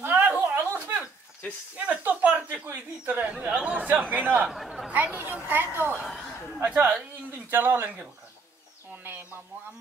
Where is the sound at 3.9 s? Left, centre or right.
Right.